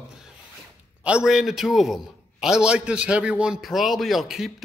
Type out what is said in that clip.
I ran the two of them. I like this heavy one. Probably I'll keep